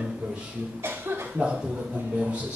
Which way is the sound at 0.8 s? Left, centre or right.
Right.